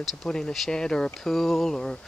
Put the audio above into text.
To put in a shed or a pool or.